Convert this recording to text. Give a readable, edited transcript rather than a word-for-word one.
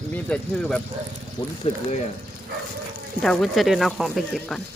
มีแต่ชื่อแบบขุนศึกเลยอ่ะ เดี๋ยววุ้นจะเดินเอาของไปเก็บก่อน